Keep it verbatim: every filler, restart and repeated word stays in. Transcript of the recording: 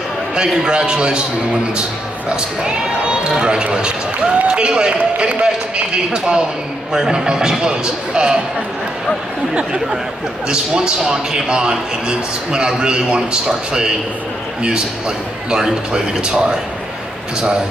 Hey, congratulations on the women's basketball. Congratulations. Anyway, getting back to me being twelve and wearing my mother's clothes. Uh, this one song came on, and it's when I really wanted to start playing music, like learning to play the guitar, because I